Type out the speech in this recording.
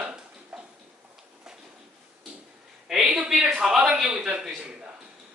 A도 B를 잡아당기고 있다는 뜻입니다.